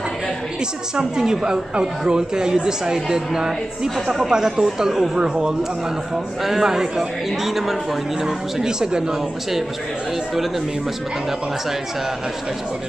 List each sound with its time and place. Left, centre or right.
0.9 s a man's voice: centre
6.1 s a man's voice: centre